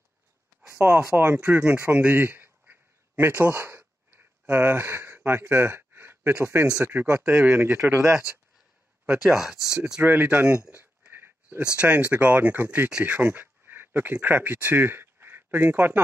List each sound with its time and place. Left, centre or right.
0.7 s a sound: right
1.1 s speech: right
7.9 s speech: right
9.2 s speech: centre
10.0 s speech: right
10.7 s a sound: right
11.7 s speech: centre